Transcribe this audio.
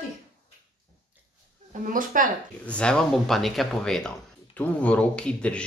A me moraš peljati? Zdaj vam bom pa nekaj povedal. Tu v roki držim.